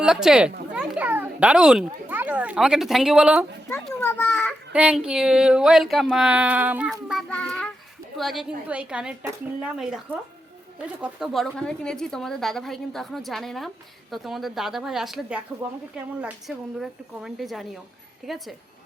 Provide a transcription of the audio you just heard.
লাগছে? দারুণ। আমাকে একটু thank you বলো। Thank you, welcome মাম। একটু আগে কিন্তু এই কানেরটা কিনলাম, এই দেখো, ঠিক আছে, কত বড় কানের কিনেছি। তোমাদের দাদা ভাই কিন্তু এখনো জানে না, তো তোমাদের দাদা ভাই আসলে দেখাবো আমাকে কেমন লাগছে। বন্ধুরা একটু কমেন্টে জানিও, ঠিক আছে?